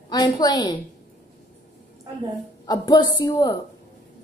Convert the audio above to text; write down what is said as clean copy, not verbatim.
I ain't playing. I'm done. I'll bust you up.